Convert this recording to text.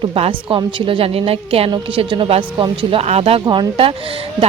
বাস কম ছিল, জানি না কেন কিসের জন্য বাস কম ছিল। আধা ঘন্টা।